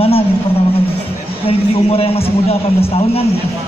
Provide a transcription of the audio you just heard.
Gitu pertama kali? Dari di umur yang masih muda 18 tahun kan gitu.